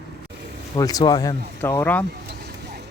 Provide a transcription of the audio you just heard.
Volkswagen Touran.